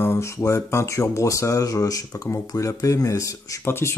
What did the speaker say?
Ouais, peinture brossage, je sais pas comment vous pouvez l'appeler, mais je suis parti sur